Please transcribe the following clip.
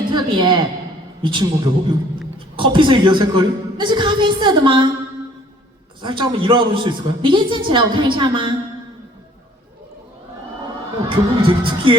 特别。 이 친구 교복 이거 커피색이야, 색깔이? 那是咖啡色的吗？ 살짝 한번 일어나 보실 수 있을까요? 你可以站起来我看一下吗？ 교복이 되게 특이해.